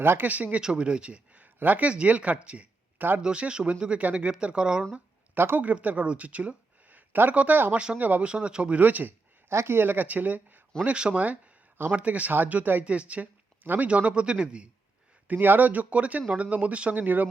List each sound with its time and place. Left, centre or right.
0.0 s speech: right
0.3 s speech: right
0.6 s speech: centre
5.3 s speech: right
5.6 s speech: right
8.2 s speech: right
8.8 s speech: right
9.5 s speech: right
10.8 s speech: centre; by 12.8 s right
12.8 s speech: right
15.3 s speech: right